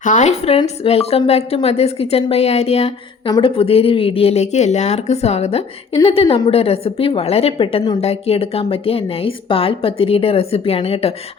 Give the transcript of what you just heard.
Hi friends, welcome back to Mother's Kitchen by Arya. നമ്മുടെ പുതിയൊരു വീഡിയോയിലേക്ക് എല്ലാവർക്കും സ്വാഗതം. ഇന്നത്തെ നമ്മുടെ റെസിപ്പി വളരെ പെട്ടെന്ന് ഉണ്ടാക്കിയെടുക്കാൻ പറ്റിയ നൈസ് പാൽ പത്തിരിയുടെ റെസിപ്പിയാണ് കേട്ടോ.